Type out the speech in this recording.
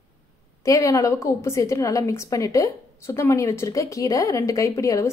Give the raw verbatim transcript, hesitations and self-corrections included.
தேவையான அளவுக்கு உப்பு சேர்த்துட்டு நல்லா மிக்ஸ் பண்ணிவிட்டு சுத்தம் பண்ணி வச்சுருக்க கீரை ரெண்டு கைப்பிடி அளவு.